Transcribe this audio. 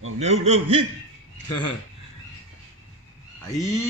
เอาเร็วเร็วฮิ ไอ้